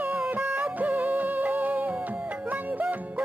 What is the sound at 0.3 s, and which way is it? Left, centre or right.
Music, right.